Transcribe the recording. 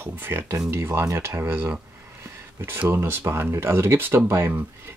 Rumfährt, denn die waren ja teilweise mit Firnis behandelt. Also da gibt es dann beim